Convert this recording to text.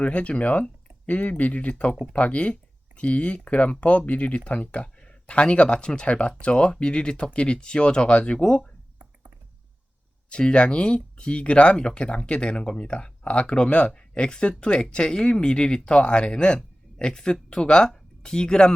해주면 1ml 곱하기 d 그램 per 밀리리터니까 단위가 마침 잘 맞죠. 밀리리터끼리 지워져 가지고 질량이 dg 이렇게 남게 되는 겁니다. 아, 그러면 X2 액체 1ml 안에는 X2가 dg.